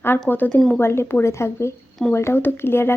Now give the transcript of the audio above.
আর কতদিন মোবাইলটা পড়ে থাকবে, মোবাইলটাও তো ক্লিয়ার।